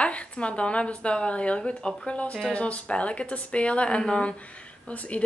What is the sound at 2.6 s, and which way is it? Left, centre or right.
A woman's voice, left.